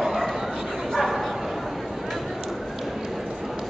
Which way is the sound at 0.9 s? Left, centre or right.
Centre.